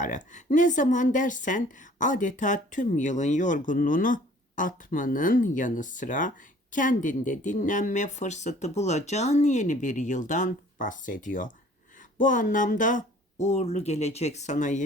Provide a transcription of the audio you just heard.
Ne zaman dersen adeta tüm yılın yorgunluğunu atmanın yanı sıra kendinde dinlenme fırsatı bulacağın yeni bir yıldan bahsediyor. Bu anlamda uğurlu gelecek sana.